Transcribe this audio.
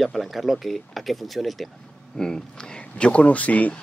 Y apalancarlo a que funcione el tema. Yo conocí